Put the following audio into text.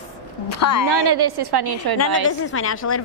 But none of this is financial advice. None of this is financial advice.